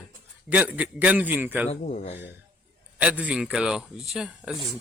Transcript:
Genwinkel. Na górę. Edwinkel, o, widzicie? Edwinkel.